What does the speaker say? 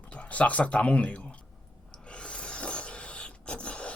싹싹 다 먹네 이거.